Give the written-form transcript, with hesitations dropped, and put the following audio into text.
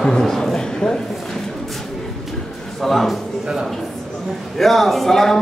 Salam. Yeah, salam.